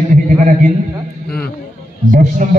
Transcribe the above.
ᱦᱮᱡ ᱟᱠᱟᱱᱟ ᱠᱤᱱ 10 ᱱᱚᱢᱵᱚᱨ᱾